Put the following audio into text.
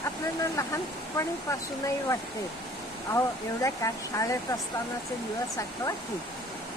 आपल्याला लहानपणीपासूनही वाटते. अहो, एवढ्या का शाळेत असतानाचे दिवस आठवा की.